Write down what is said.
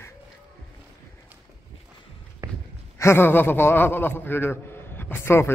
الصوفي.